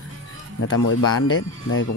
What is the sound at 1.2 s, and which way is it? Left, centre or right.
Speech, left.